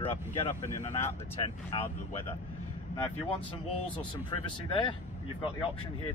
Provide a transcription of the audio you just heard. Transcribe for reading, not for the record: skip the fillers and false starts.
Up and get up and in and out of the tent, out of the weather. Now, if you want some walls or some privacy there, you've got the option here.